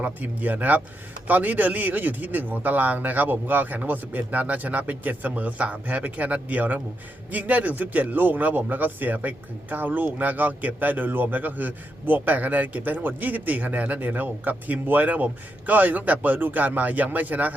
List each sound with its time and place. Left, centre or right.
0.0 s a man's voice: right